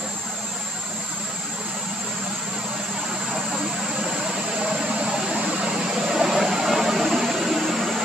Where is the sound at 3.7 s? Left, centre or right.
Right.